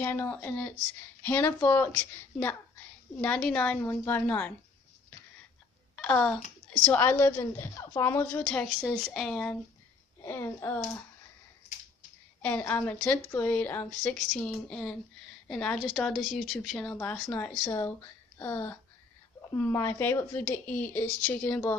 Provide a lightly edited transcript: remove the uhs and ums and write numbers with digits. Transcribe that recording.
Channel, and it's Hannah Fox 99159. So I live in Farmersville, Texas, and I'm in 10th grade. I'm 16, and I just started this YouTube channel last night. So my favorite food to eat is chicken and broccoli.